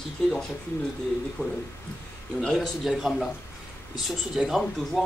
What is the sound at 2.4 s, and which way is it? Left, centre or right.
Speech, centre.